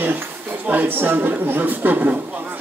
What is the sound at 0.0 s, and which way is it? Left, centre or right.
A woman's voice, right.